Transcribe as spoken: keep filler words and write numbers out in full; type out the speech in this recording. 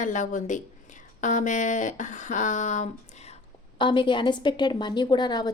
Love ఉంది. ఆమె ఆమెకి అన్ఎక్స్పెక్టెడ్ మనీ కూడా రావచ్చు.